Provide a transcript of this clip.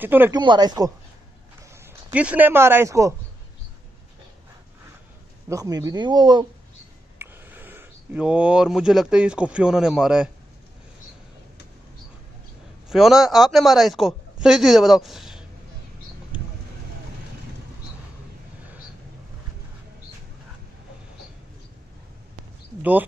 तूने क्यों मारा इसको? किसने मारा इसको? जख्मी भी नहीं हुआ वो। यार मुझे लगता है इसको फियोना ने मारा है। फियोना आपने मारा इसको? सही चीज़ बताओ। दोस्त।